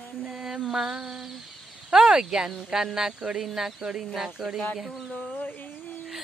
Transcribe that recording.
माँ। ओ ज्ञान का नाकोड़ी नाकोड़ी नाकोड़ी ज्ञान।